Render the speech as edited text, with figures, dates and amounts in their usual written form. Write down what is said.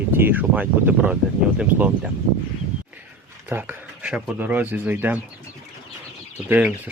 Ті, що мають бути бройлерні, одним словом, йдемо. Так, ще по дорозі зайдемо. Подивимося.